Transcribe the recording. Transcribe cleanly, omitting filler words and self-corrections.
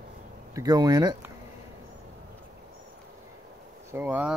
to go in it. So I